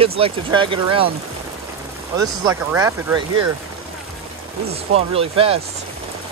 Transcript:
Kids like to drag it around. Oh, this is like a rapid right here. This is flowing really fast.